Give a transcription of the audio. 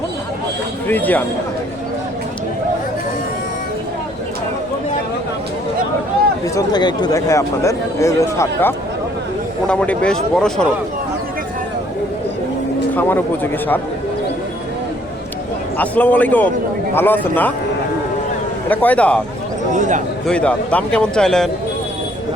Friesian. পিছন থেকে একটু দেখাই আপনাদের। এই যে ষাঁড়টা মোটামুটি বেশ বড় সড়ো, খামার উপযোগী ষাঁড়। আসসালামু আলাইকুম, ভালো আছেন না? এটা কয় দাঁত? দুই দাঁত। দাম কেমন চাইলেন?